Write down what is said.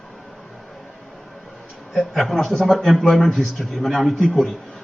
এখন আসতেছে আমার এমপ্লয়মেন্ট হিস্ট্রি, মানে আমি কি করি।